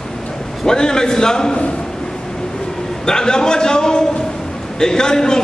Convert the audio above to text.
Wananya maislamu, baada yapvo wadjau, eka ridungu